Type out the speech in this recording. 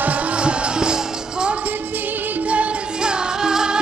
खोजती।